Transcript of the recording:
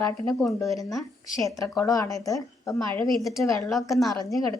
ആറാട്ടിന് കൊണ്ടുവരുന്ന ക്ഷേത്രക്കുളമാണിത്. അപ്പം മഴ പെയ്തിട്ട് വെള്ളമൊക്കെ നിറഞ്ഞ് കിടക്കും.